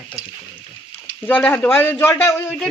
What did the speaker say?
জলে হাত দেবো, জলটা ওইটা।